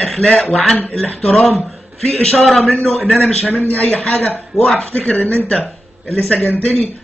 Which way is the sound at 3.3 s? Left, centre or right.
Left.